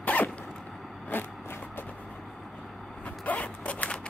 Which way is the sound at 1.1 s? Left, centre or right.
Left.